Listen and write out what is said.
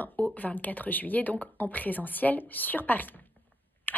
Au 24 juillet, donc en présentiel sur Paris.